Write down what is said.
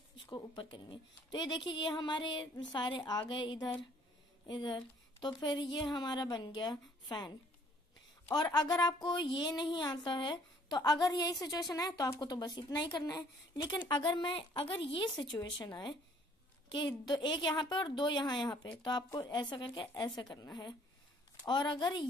इसको ऊपर करेंगे। तो ये देखिए ये हमारे सारे आ गए इधर इधर। तो फिर ये हमारा बन गया फैन। और अगर आपको ये नहीं आता है तो अगर यही सिचुएशन आए तो आपको तो बस इतना ही करना है। लेकिन अगर ये सिचुएशन आए कि दो, एक यहाँ पे और दो यहाँ यहाँ पे, तो आपको ऐसा करके ऐसा करना है। और अगर